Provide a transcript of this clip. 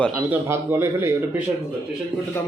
আমি তো ভাত গলে ফেলে, ওটা প্রেশার কুকারটার দাম।